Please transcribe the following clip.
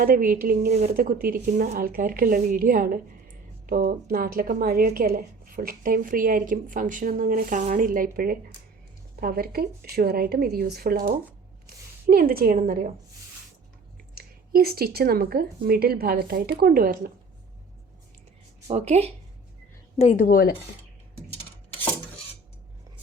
വീട്ടിലിങ്ങനെ വെറുതെ കുത്തിയിരിക്കുന്ന ആൾക്കാർക്കുള്ള വീഡിയോ ആണ്. അപ്പോൾ നാട്ടിലൊക്കെ മഴയൊക്കെ അല്ലേ, full time free ആയിരിക്കും, ഫങ്ഷനൊന്നും അങ്ങനെ കാണില്ല ഇപ്പോഴേ. അപ്പോൾ അവർക്ക് ഷുവറായിട്ടും ഇത് യൂസ്ഫുൾ ആവും. ഇനി എന്ത് ചെയ്യണമെന്നറിയോ? ഈ സ്റ്റിച്ച് നമുക്ക് മിഡിൽ ഭാഗത്തായിട്ട് കൊണ്ടുവരണം. ഓക്കെ, ഇതുപോലെ.